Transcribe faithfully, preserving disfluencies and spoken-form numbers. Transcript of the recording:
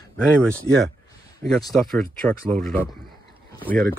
Anyways, yeah, we got stuff here. The truck's loaded up. We had a